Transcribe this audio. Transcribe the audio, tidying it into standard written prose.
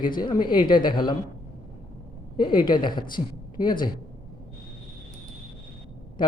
আমি এইটাই দেখালাম, এইটাই দেখাচ্ছি, ঠিক আছে।